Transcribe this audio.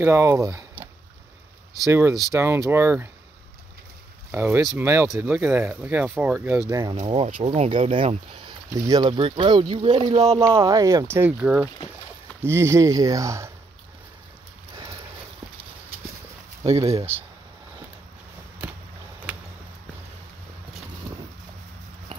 At all the, see where the stones were? Oh, it's melted. Look at that. Look how far it goes down. Now watch, we're going to go down the yellow brick road. You ready, La La? I am too, girl. Yeah. Look at this.